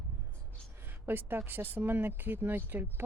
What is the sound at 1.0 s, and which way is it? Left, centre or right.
Speech, right.